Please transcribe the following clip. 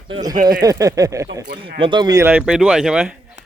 เตอร์ ต้องขนงาน มันต้องมีอะไรไปด้วยใช่ไหม?